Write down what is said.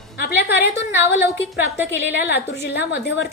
आपल्या कार्यातून नावलौकिक प्राप्त केलेल्या लातूर जिल्हा मध्यवर्ती.